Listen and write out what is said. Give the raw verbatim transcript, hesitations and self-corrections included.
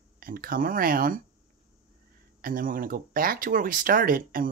and come around, and then we're gonna go back to where we started and